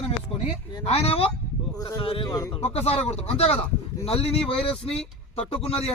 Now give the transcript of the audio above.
వేసుకొని ఆయనేమో ఒక్కసారి కొడతాం అంతే కదా. నల్లిని వైరస్ ని తట్టుకున్నది.